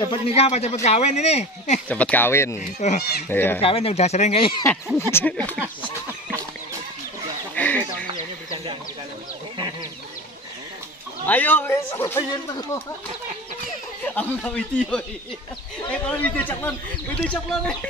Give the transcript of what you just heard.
Cepet nikah apa cepet kawin ini? Cepet kawin. Cepet kawin udah sering kayaknya. Ayo wis, ayo teko. Aku gak video iki. Kalau video caklan, video caklan.